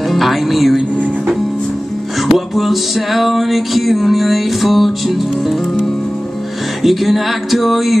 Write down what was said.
I'm hearing what will sell and accumulate fortune. You can act all you.